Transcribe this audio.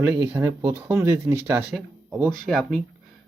এখানে প্রথম যে জিনিসটা আসে, অবশ্যই আপনি